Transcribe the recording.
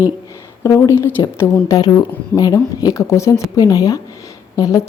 రౌడీలు చెప్తూ ఉంటారు. మేడం, ఇక క్వశ్చన్స్ అయిపోయినాయా?